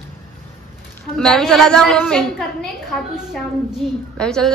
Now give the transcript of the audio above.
मैं भी चला जाऊँ मम्मी? दर्शन करने खाटू श्याम जी। मैं भी चला।